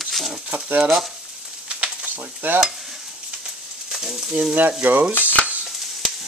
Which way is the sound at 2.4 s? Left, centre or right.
Right.